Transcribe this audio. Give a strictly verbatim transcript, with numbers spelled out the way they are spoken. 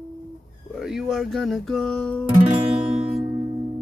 Where you are gonna go?